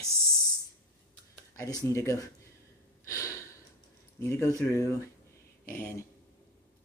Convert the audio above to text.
Yes. I just need to go through and